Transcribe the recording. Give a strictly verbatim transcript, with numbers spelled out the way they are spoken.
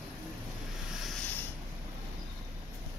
(no speech)